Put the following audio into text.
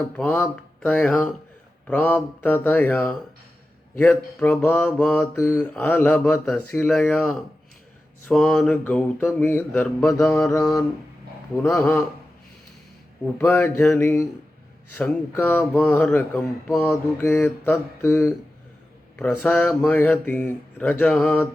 பிராப்ததயா யத் பிரபாவாத் அலபத சிலையா ஸ்வான் கௌதமி தர்பதாரான் புனஹ உபஜனி சங்காவாரகம் பாதுகே தத் பிரசமயதி ரஜः.